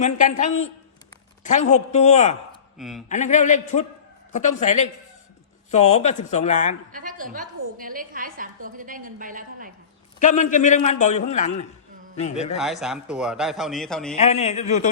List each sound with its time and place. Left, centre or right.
0.0 s a man's voice: left
1.7 s a man's voice: centre
2.7 s speech: centre
3.1 s a man's voice: left
6.9 s a woman's voice: right
10.2 s a man's voice: left
12.5 s a man's voice: centre
14.2 s a man's voice: centre